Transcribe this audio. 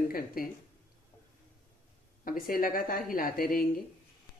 करते हैं। अब इसे लगातार हिलाते रहेंगे।